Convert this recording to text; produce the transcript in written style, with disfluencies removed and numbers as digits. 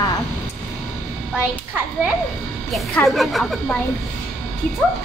My cousin, yeah, cousin of my Tito.